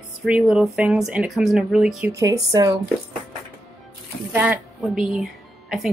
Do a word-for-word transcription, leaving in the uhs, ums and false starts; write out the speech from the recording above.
Three little things, and it comes in a really cute case, so that would be, I think,